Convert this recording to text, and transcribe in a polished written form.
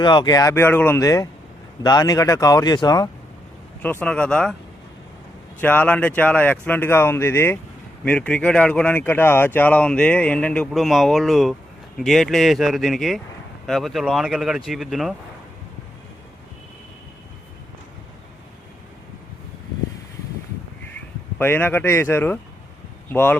ఒక 50 అడుగులు ఉంది, దాన్ని గట్రా కవర్ చేసాం. చూస్తున్నారు కదా, చాలా అంటే చాలా ఎక్సలెంట్గా ఉంది ఇది. మీరు క్రికెట్ ఆడుకోవడానికి గట్రా చాలా ఉంది. ఏంటంటే ఇప్పుడు మా వాళ్ళు గేట్లు వేసారు దీనికి, లేకపోతే లోనకెళ్ళి కూడా చూపిద్దును. పైన కట్ట వేసారు బాల్.